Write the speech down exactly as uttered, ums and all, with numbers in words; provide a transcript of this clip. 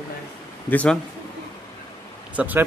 This one. Subscribe.